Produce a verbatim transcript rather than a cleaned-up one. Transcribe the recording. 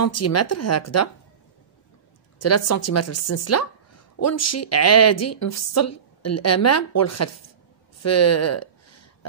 سنتيمتر هكذا، ثلاثة سنتيمتر السلسلة، ونمشي عادي نفصل الامام والخلف في.